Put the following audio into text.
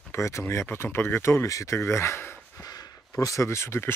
Поэтому я потом подготовлюсь и тогда просто до сюда пешком.